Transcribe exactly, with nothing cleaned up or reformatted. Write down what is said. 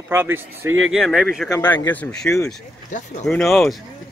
Probably see you again. Maybe she'll come back and get some shoes. Definitely. Who knows?